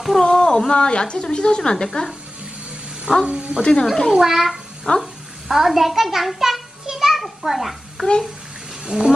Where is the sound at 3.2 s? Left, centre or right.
Right.